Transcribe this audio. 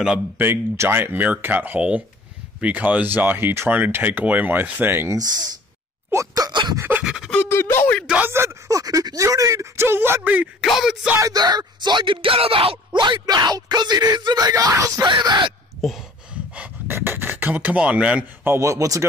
In a big giant meerkat hole because he trying to take away my things. What the? No, he doesn't! You need to let me come inside there so I can get him out right now because he needs to make a house payment! Come on, man. What's it